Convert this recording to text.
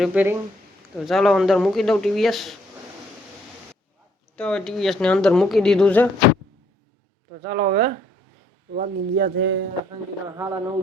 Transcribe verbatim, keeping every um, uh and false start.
Repairing. તો ચાલો અંદર મૂકી દઉં ટીવીએસ. તો હવે ટીવીએસને અંદર મૂકી દીધું છે. તો ચાલો હવે વાગી ગયા છે સાંજના સાડા નવ.